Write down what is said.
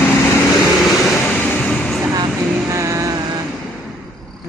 Sa aking